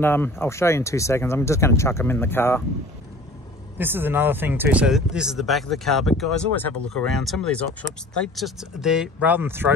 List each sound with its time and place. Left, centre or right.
0.0 s speech: centre
3.7 s speech: centre